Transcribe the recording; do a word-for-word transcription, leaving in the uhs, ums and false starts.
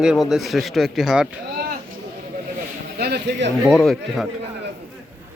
এর মধ্যে শ্রেষ্ঠ একটি হাট, বড় একটি হাট।